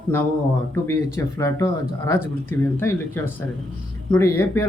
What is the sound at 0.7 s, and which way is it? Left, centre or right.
Speech, centre.